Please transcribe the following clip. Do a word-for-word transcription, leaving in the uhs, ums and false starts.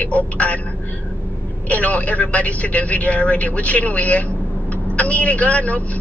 Up and you know, everybody see the video already, which in way, I mean, it gone up.